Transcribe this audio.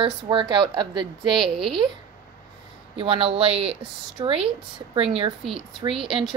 First workout of the day. You want to lay straight, bring your feet 3 inches.